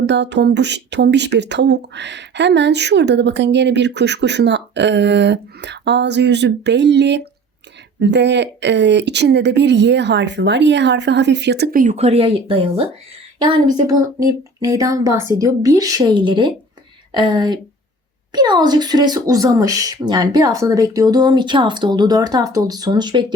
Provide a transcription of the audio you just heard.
Tombiş, tombiş bir tavuk. Hemen şurada da bakın gene bir kuş, kuşun ağzı yüzü belli ve içinde de bir Y harfi var. Y harfi hafif yatık ve yukarıya dayalı. Yani bize bu neyden bahsediyor? Bir şeyleri birazcık süresi uzamış. Yani bir haftada bekliyordum, 2 hafta oldu, 4 hafta oldu, sonuç bekliyorum.